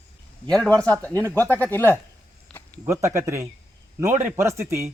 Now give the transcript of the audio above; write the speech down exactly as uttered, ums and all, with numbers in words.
ಎರಡು ವರ್ಷ ಆತ, ನಿನಗೆ ಗೊತ್ತಾಕತಿ ಇಲ್ಲ? ಗೊತ್ತಾಕತ್ರಿ. ನೋಡ್ರಿ ಪರಿಸ್ಥಿತಿ.